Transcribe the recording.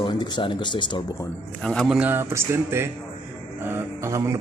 Hindi ko siya gusto istorbohon. Ang amon nga presidente, ang amon nga